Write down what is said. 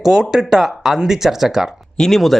കോട്ടിട്ട അന്തിച്ചർച്ചക്കാർ ഇനി മുതൽ.